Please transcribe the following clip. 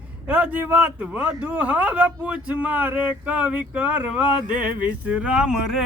હજી વાત વધુ હવે પૂછ મારે, કવિ કરવા દે વિશ્રામ રે.